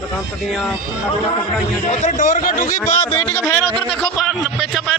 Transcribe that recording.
بسنت دیاں لکھ لکھ ودھائیاں جی۔ ادھر ڈور کٹو گی بیٹی کا فیر ادھر دیکھو پچھے۔